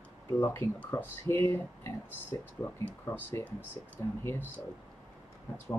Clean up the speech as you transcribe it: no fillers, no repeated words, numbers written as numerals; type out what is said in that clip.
blocking across here, and a 6 blocking across here, and a 6 down here. So that's one.